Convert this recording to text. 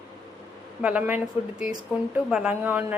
బలమైన ఫుడ్ తీసుకుంటూ బలంగా.